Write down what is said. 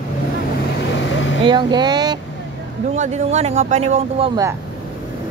Iya nggih. Ndonga dinonga nek ngopeni wong tua, Mbak.